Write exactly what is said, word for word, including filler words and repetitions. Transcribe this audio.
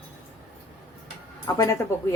आपण आता बघूया.